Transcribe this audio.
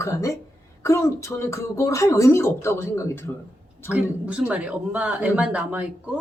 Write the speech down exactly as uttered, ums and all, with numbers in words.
그 안에? 그럼 저는 그걸 할 의미가 없다고 생각이 들어요. 저는 그게 무슨 말이에요? 엄마 음. 애만 남아 있고.